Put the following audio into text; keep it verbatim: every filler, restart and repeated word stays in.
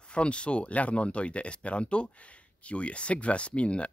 Franco-lernantoj de Esperanto, kiuj sekvas min.